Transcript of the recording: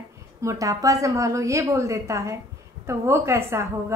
मोटापा संभालो ये बोल देता है, तो वो कैसा होगा।